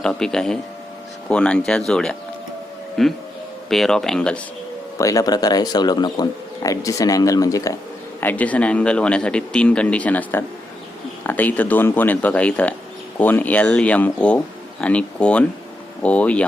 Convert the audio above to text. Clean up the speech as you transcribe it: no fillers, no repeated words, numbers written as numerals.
Topic आहे कोनांच्या जोड्या, pair of angles. पहिला प्रकार आहे संलग्न कोन. ॲडजसंट अँगल म्हणजे काय? ॲडजसंट अँगल होण्यासाठी तीन कंडिशन असतात. आता इथं दोन कोन आहेत बघा, इथं कोन LMO आणि कोन OM.